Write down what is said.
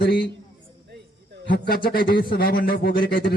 तरी हक्काचं काहीतरी सभामंडप वगैरे काहीतरी.